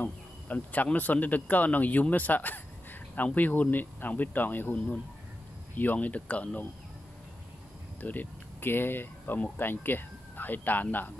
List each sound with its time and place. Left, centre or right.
0.0 s speech: left
8.0 s speech: left